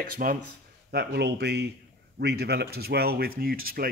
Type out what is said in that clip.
Next month, that will all be redeveloped as well with new display.